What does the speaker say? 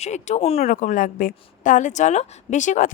একটু অন্যরকম লাগবে। তাহলে চলো বেশি কথা।